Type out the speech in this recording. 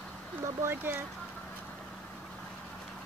بابا.